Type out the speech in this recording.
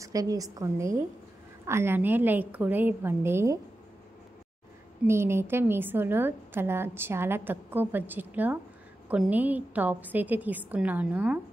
Subscribe చేసుకోండి, అలానే like కూడా ఇవ్వండి. నేనైతే మీషోలో చాలా చాలా తక్కువ బడ్జెట్లో కొన్ని టాప్స్ అయితే తీసుకున్నాను.